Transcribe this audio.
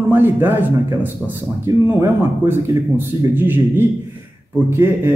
Normalidade naquela situação. Aquilo não é uma coisa que ele consiga digerir, porque